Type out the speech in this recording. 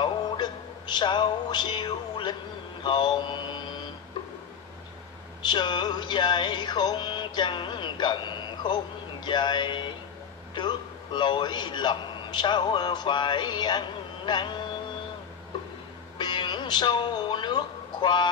Đức sao siêu linh hồn. Sự dạy khôn chẳng cần khôn dạy, trước lỗi lầm sao phải ăn năn. Biển sâu nước.